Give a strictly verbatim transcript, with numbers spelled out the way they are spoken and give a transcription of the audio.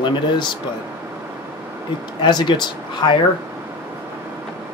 Limit is, but it, as it gets higher,